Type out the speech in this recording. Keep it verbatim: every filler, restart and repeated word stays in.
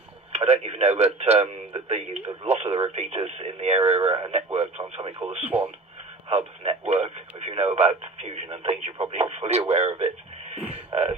I don't even know, but um, the, the, the lot of the repeaters in the area are networked on something called the Swan Hub Network. If you know about fusion and things, you're probably fully aware of it. Uh,